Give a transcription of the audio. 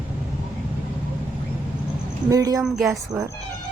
Medium गॅसवर.